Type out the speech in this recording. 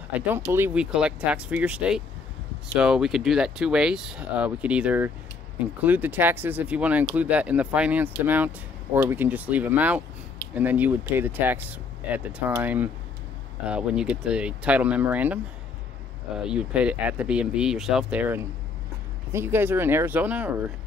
I don't believe we collect tax for your state, so we could do that two ways. We could either include the taxes if you want to include that in the financed amount, or we can just leave them out, and then you would pay the tax at the time when you get the title memorandum. You would pay it at the BMV yourself there, and I think you guys are in Arizona or?